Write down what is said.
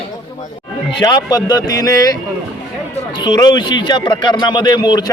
ज्या पद्धतीने सूर्यवंशीच्या प्रकरणामध्ये मोर्चा.